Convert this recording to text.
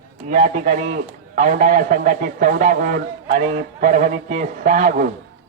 या ठिकाणी औंढा या संघाचे 14 गुण आणि परभणीचे 6 गुण.